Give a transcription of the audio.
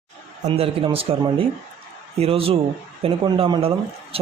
అందరికీ నమస్కారం అండి. ఈరోజు పెనుకొండ మండలం.